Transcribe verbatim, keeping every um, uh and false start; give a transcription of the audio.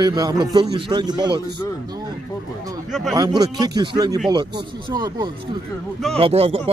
Mate, I'm going to boot you straight in your bollocks. I'm going to kick you straight in your bollocks. It's all right, bro. It's gonna No, bro, I've got.